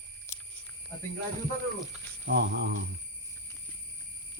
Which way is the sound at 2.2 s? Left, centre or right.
Right.